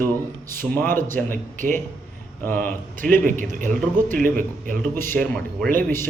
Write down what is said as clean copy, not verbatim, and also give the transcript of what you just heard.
ಸುಮಾರು ಜನಕ್ಕೆ ತಿಳಿಬೇಕಿದು, ಎಲ್ರಿಗೂ ತಿಳಿಬೇಕು, ಎಲ್ರಿಗೂ ಶೇರ್ ಮಾಡಿ ಒಳ್ಳೆಯ ವಿಷಯ.